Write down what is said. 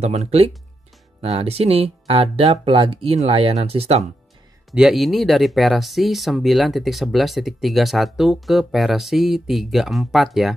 Teman-teman klik. Nah, di sini ada plugin layanan sistem. Dia ini dari versi 9.11.31 ke versi 34 ya.